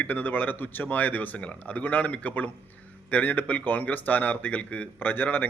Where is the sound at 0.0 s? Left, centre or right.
Left.